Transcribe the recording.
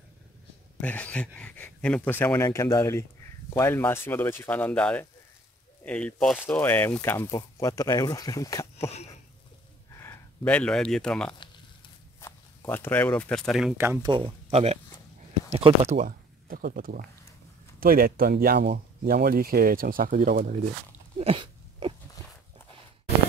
E non possiamo neanche andare lì. Qua è il massimo dove ci fanno andare e il posto è un campo, 4 euro per un campo. Bello, dietro, ma 4 euro per stare in un campo, vabbè, è colpa tua, è colpa tua. Tu hai detto andiamo, andiamo lì che c'è un sacco di roba da vedere.